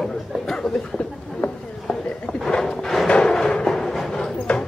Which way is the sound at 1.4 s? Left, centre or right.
Left.